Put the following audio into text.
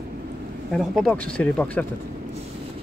Eller hoppa bak så ser du i baksätet.